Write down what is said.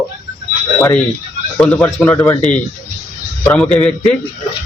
మరి పొందుపరుచుకున్నటువంటి ప్రముఖ వ్యక్తి.